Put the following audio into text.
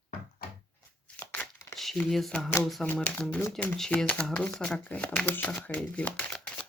Чи є загроза мирним людям, чи є загроза ракет або шахедів?